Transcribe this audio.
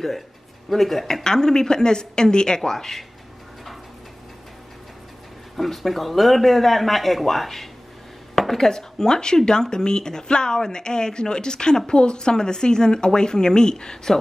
Good, really good. And I'm gonna be putting this in the egg wash. I'm gonna sprinkle a little bit of that in my egg wash, because once you dunk the meat and the flour and the eggs, you know, it just kind of pulls some of the season away from your meat. So